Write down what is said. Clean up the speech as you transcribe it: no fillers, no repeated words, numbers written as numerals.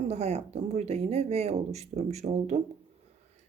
Daha yaptım. Burada yine V oluşturmuş oldum.